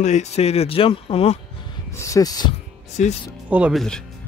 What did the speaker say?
Seyredeceğim ama sessiz olabilir.